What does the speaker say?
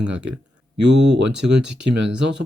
가능하길. 요 원칙을 지키면서.